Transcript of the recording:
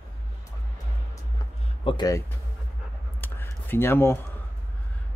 Ok, finiamo.